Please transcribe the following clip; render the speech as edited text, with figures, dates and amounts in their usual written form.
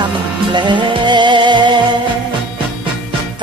ำแล